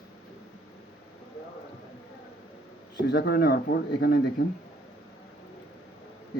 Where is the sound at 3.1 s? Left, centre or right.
Left.